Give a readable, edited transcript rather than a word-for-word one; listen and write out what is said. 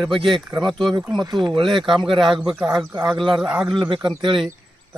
ಇದ್ರ ಬಗ್ಗೆ ಕ್ರಮ ತಗೋಬೇಕು ಮತ್ತು ಒಳ್ಳೆಯ ಕಾಮಗಾರಿ ಆಗಲೇಬೇಕಂತೇಳಿ.